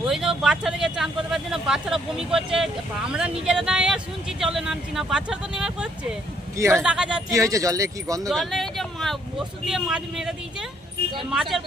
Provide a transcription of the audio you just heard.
ওই তো বাচ্চাদেরকে চান করতে পারছি না, বাচ্চারা বমি করছে। আমরা নিজেরা না শুনছি জলে নামছি না, বাচ্চারা তো নেমে পড়ছে। কি হয়? কি দেখা যাচ্ছে না। হয়েছে জলে? কি গন্ধ কেন? জলে ওই যে ওষুধ দিয়ে মাছ মেরে দিয়েছে, মাছের।